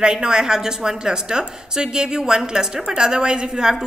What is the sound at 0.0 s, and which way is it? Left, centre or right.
A woman's voice, right.